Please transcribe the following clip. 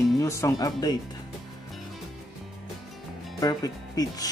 New song update. Perfect Pitch.